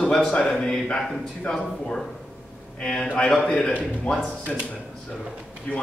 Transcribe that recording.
A website I made back in 2004, and I've updated, I think, once since then. So if you want